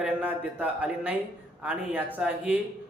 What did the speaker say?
यांना देता आले नाही आणि याचाही.